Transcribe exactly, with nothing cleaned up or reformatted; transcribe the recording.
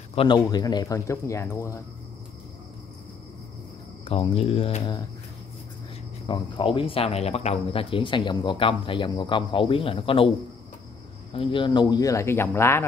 Có nu thì nó đẹp hơn chút, già nua hơn. Còn như còn phổ biến sau này là bắt đầu người ta chuyển sang dòng gò công, tại dòng gò công phổ biến là nó có nu, nó nu với lại cái dòng lá nó.